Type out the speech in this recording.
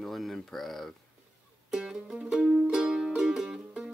Improv.